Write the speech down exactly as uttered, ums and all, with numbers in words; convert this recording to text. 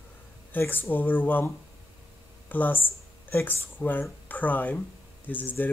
X over one plus x square prime. This is derivative.